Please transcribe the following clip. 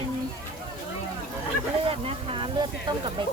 เลือดนะคะ เลือดที่ต้มกับใบ